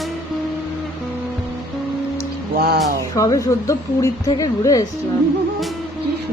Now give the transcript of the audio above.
Wow. সবে সদ্য পুরীর থেকে ঘুরে এসলাম। কি।